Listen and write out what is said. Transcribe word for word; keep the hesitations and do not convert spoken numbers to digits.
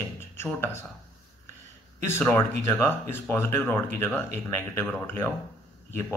Change, छोटा सा। इस रॉड की जगह, इस पॉजिटिव रॉड की जगह एक नेगेटिव रॉड ले आओ, ये।